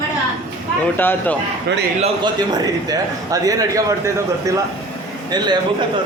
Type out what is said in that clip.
ಊಟ ಆಯ್ತು ನೋಡಿ. ಇಲ್ಲೊಂದು ಕೋತಿ ಮರಿ ಐತೆ, ಅದೇನು ಅಡುಗೆ ಮಾಡ್ತಾಯಿದ್ದೋ ಗೊತ್ತಿಲ್ಲ. ಎಲ್ಲೇ ಮುಖ.